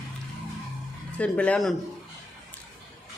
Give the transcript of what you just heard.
ขึ้นไปแล้วนุ่น